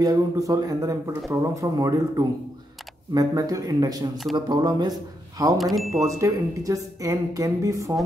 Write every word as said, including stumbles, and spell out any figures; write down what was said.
We are going to solve another important problem from module two, mathematical induction. So the problem is, how many positive integers n can be formed?